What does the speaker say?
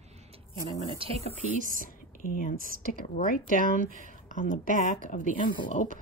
And I'm going to take a piece and stick it right down on the back of the envelope.